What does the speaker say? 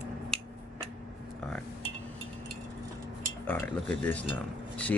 All right, look at this now. See